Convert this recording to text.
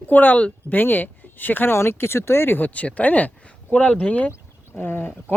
Coral ভেঙে সেখানে অনেক কিছু তৈরি হচ্ছে, তাই না? কোরাল ভেঙে।